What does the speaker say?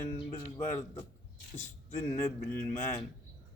Biz bardyk üstüne bilmän.